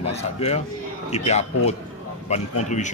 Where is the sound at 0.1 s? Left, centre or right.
Centre.